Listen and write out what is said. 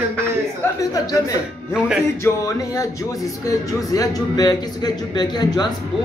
Kambe ta byela hi hundze hi Joni ya Jozi, suka eJozi ya Joburg, suka eJoburg ya Johannesburg.